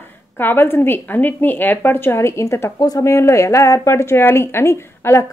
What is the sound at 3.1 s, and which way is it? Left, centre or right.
Speech, left.